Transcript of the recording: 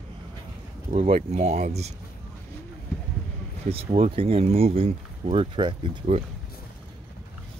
We're like moths. If it's working and moving, we're attracted to it.